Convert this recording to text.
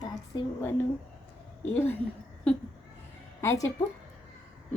Socks ఇవ్వను ఇవ్వను. Hi చెప్పు.